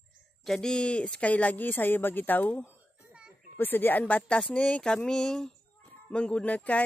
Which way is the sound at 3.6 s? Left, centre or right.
Left.